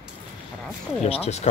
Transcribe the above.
Хорошо. Я ж тебе сказал.